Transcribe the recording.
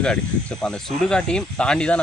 சுடுகாடு. ஸோ இப்போ அந்த சுடுகாட்டையும் தாண்டி தான்.